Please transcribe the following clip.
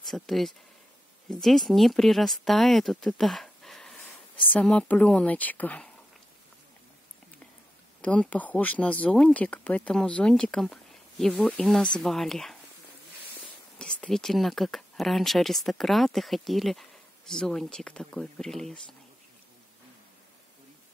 То есть здесь не прирастает вот эта сама пленочка. Он похож на зонтик, поэтому зонтиком его и назвали. Действительно, как раньше аристократы ходили, зонтик такой прелестный.